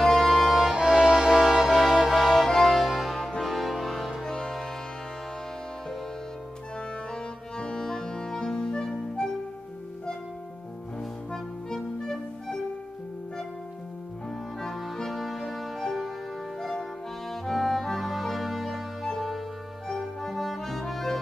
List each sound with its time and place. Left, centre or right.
0.0 s accordion: centre
0.7 s music: centre
7.1 s music: centre
11.0 s music: centre
14.6 s music: centre
17.3 s music: centre